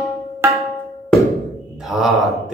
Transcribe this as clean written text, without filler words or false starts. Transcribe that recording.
ধা।